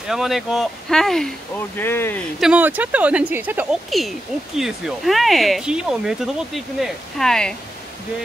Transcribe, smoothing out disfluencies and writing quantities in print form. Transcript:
山猫。はい。オーケー。でもちょっと、なんていう、ちょっと大きい。大きいですよ。はい。木もめっちゃ登っていくね。はい。で。